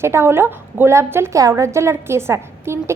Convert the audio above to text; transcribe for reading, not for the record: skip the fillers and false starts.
সেটা হলো গোলাপ জল, কেওড়ার জল আর কেসার, তিনটে।